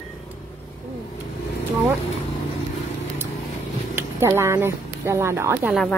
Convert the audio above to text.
Ngon quá. Chà là nè, chà là đỏ, chà là vàng.